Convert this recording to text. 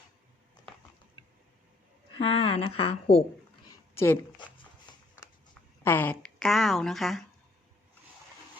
5นะคะ6 7 8 9นะคะ